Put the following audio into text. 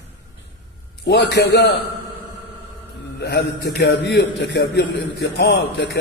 وكذا هذه التكابير، تكابير الانتقال.